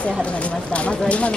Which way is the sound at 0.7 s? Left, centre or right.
Left.